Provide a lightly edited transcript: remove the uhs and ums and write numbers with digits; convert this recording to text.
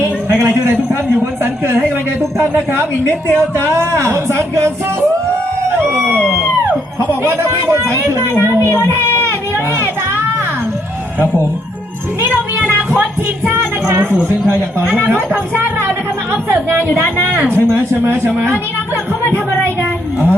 ให้กำลังใจทุกท่านอยู่บนสันเขื่อนให้กำลังใจทุกท่านนะครับ อีกนิดเดียวจ้า บนสันเขื่อนสู้ เขาบอกว่านักวิ่งบนสันเขื่อนอยู่ มีรถแห่มีรถแห่จ้า ครับผม นี่เรามีอนาคตทีมชาตินะคะ เข้าสู่เส้นชัยอย่างต่อเนื่องครับ อนาคตของชาติเรานะคะมา observe งานอยู่ด้านหน้า ใช่ไหมใช่ไหมใช่ไหม ตอนนี้น้องกำลังเข้ามาทำอะไรกัน